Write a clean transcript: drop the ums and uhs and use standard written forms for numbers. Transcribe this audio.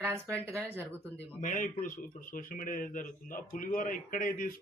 Transparent గానే జరుగుతుంది మొత్తం. మేడం, ఇప్పుడు సోషల్ మీడియా ఏది జరుగుతుందో ఆ పులిహోర ఇక్కడే.